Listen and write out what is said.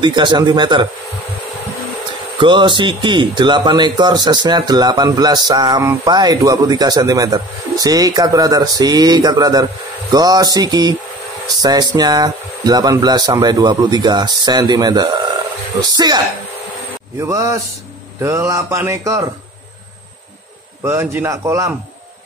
3 cm. Goshiki 8 ekor, size-nya 18 sampai 23 cm. Sikat brother, sikat brother. Goshiki size-nya 18 sampai 23 cm. Sikat. Yuk bos, 8 ekor penjinak kolam.